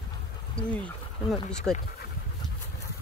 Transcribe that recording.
Oui, mo biskot.